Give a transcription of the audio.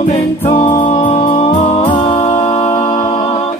Momento.